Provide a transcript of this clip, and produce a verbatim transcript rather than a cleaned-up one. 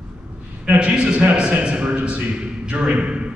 Now, Jesus had a sense of urgency during